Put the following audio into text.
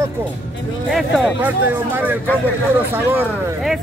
Eso. De parte de Omar del Congo, puro sabor. Eso.